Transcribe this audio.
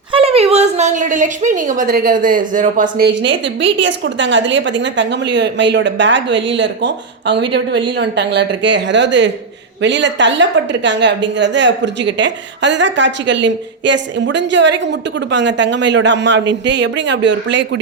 Hello viewers, நாங்களோட Lakshmi. நீங்கள் பார்த்துருக்கிறது 0%. நேற்று BDS கொடுத்தாங்க. அதுலேயே பார்த்தீங்கன்னா தங்கமொழி மயிலோட பேக் வெளியில் இருக்கும். அவங்க வீட்டை விட்டு வெளியில் வந்துட்டாங்களாட்டிருக்கு. அதாவது வெளியில் தள்ளப்பட்டிருக்காங்க அப்படிங்கிறத புரிஞ்சுக்கிட்டேன். அதுதான் காட்சிகள்லையும் எஸ் முடிஞ்ச வரைக்கும் முட்டு கொடுப்பாங்க தங்கமயிலோட அம்மா அப்படின்ட்டு. எப்படிங்க அப்படி ஒரு பிள்ளையை கூட்டி